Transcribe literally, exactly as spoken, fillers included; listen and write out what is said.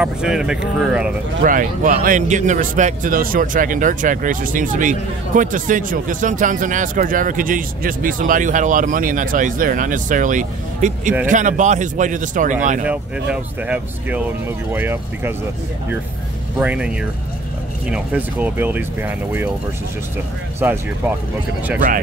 Opportunity to make a career out of it. Right. Well, and getting the respect to those short track and dirt track racers seems to be quintessential, because sometimes a NASCAR driver could just, just be somebody who had a lot of money and that's how he's there, not necessarily he, he kind of bought his way to the starting lineup. right, It, help, it helps to have skill and move your way up because of your brain and your, you know, physical abilities behind the wheel versus just the size of your pocketbook and the checks. Right.